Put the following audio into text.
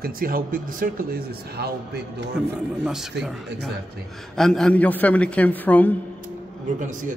You can see how big the circle is, is how big the horrific massacre. Thing. Exactly. Yeah. And your family came from? We're going to see.